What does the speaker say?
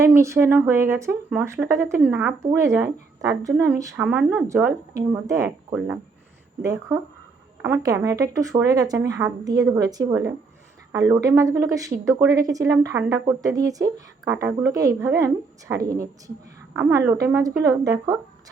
মিশানো হয়ে গেছে। মশলাটা যাতে না পুড়ে যায় তার জন্য আমি সামান্য জল এর মধ্যে অ্যাড করলাম। দেখো আমার ক্যামেরাটা একটু সরে গেছে, আমি হাত দিয়ে ধরেছি বলে। আর লোটে মাছগুলোকে সিদ্ধ করে রেখেছিলাম, ঠান্ডা করতে দিয়েছি। কাঁটাগুলোকে এইভাবে আমি ছাড়িয়ে নিচ্ছি। আমার লোটে মাছগুলো দেখো।